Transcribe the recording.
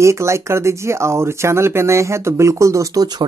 एक लाइक कर दीजिए और चैनल पे नए हैं तो बिल्कुल दोस्तों छोटा।